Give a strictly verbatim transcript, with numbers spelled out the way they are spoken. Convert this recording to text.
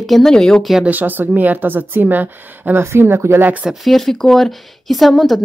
Egyébként nagyon jó kérdés az, hogy miért az a címe a filmnek, hogy a legszebb férfikor, hiszen mondhatnánk,